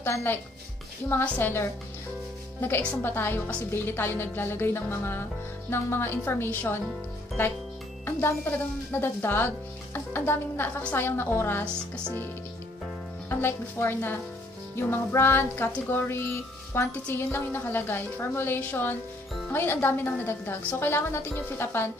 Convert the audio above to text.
Like, yung mga seller, nag-exam pa tayo kasi daily tayo naglalagay ng mga information. Like, ang dami talagang nadagdag. Ang daming nakakasayang na oras kasi unlike before na yung mga brand, category, quantity, yun lang yung nakalagay. Formulation, ngayon ang dami nang nadagdag. So, kailangan natin yung fill upan.